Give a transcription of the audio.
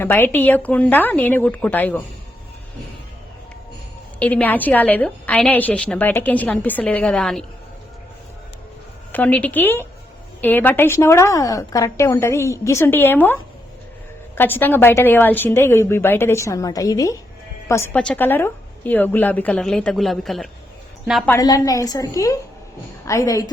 బయట ఇవ్వకుండా నేనే కుట్టుకుంటా. ఇగో ఇది మ్యాచ్ కాలేదు, అయినా వేసేసిన, బయటకించి కనిపిస్తలేదు కదా అని. కొన్నిటికి ఏ బట్ట వేసినా కూడా కరెక్టే ఉంటుంది. గిసుంటి ఏమో ఖచ్చితంగా బయట తేవాల్సిందే. ఇగో ఇవి బయట తెచ్చిన అనమాట. ఇది పసుపచ్చ కలరు, ఇగో గులాబీ కలర్, లేత గులాబీ కలర్. నా పనులన్నీ అయ్యేసరికి 5 అవుతుంది.